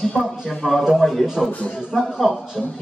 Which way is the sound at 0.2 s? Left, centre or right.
Centre.